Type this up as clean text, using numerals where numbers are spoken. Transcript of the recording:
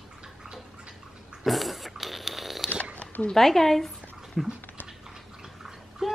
Bye, guys.